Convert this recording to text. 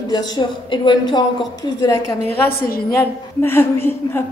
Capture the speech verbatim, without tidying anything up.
Bien sûr, éloigne-toi encore plus de la caméra, c'est génial. Bah oui, ma